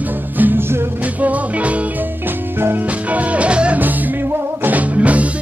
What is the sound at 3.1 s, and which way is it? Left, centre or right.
Music, right.